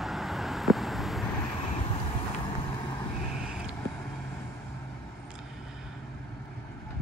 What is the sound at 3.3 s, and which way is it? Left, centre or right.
Vehicle, centre.